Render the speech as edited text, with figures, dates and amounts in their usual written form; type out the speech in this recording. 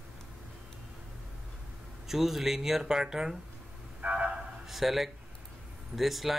Choose linear pattern, select this line.